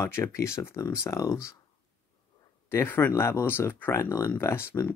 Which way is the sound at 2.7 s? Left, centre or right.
Left.